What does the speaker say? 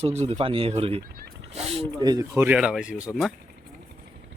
চোখ যদি পানি আই পড়বি। এই যে খড়িয়াটা পাইছি বুঝছ না?